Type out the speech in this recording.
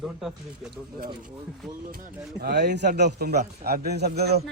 হ্যাঁ, ইনসার্ট দাও তোমরা, আর ইনসার্ট দাও।